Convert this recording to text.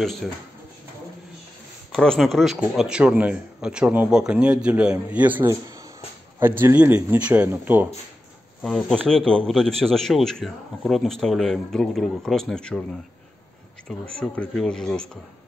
Отверстие. Красную крышку от черного бака не отделяем. Если отделили нечаянно, то после этого вот эти все защелочки аккуратно вставляем друг в друга, красное в черное, чтобы все крепилось жестко.